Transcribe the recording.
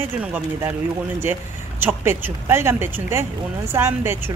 해주는 겁니다. 그리고 요거는 이제 적배추, 빨간 배추인데 요거는 싼 배추.